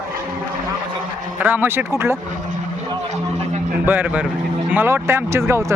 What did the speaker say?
रामाशेठ कुठलं? बर बर, मला वाटतं आमच्याच गावचं.